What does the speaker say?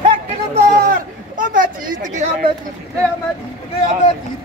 एक नंबर। ओ मैं जीत गया, मैं जीत गया, मैं जीत गया, मैं जीत।